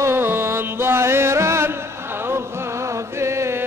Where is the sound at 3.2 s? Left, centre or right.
Right.